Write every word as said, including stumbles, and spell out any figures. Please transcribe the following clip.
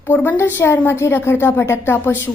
પોરબંદર શહેરમાંથી રખડતા ભટકતા પશુ.